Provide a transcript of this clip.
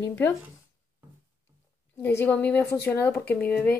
Limpio. Les digo, a mí me ha funcionado porque mi bebé